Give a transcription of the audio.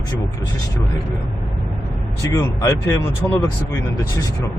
65km, 70km 되고요. 지금 RPM은 1500 쓰고 있는데 70km.